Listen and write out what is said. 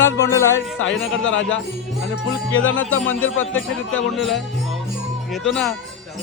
बनलेला आहे साईनगरचा राजा आणि फुल केदारनाथचा मंदिर प्रत्यक्षरित्या बनलेलं आहे. घेतो ना.